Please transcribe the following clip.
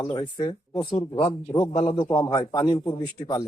ভালো হয়েছে। প্রচুর রোগ বালাদও কম হয় পানির উপর বৃষ্টি পালে।